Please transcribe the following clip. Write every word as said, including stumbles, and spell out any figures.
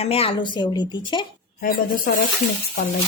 મેં આલુ સેવ લીધી છે. હવે બધું સરસ મિક્સ કરી લઈએ.